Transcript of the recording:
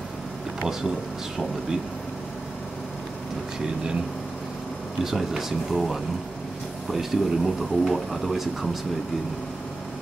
If possible, swab a bit. Okay, then this one is a simple one, but you still got to remove the whole wart, otherwise it comes back again.